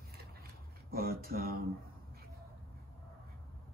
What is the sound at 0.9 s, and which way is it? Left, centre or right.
Speech, right.